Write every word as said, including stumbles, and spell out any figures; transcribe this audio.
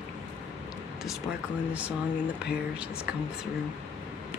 The sparkle in the song and the pears has come through.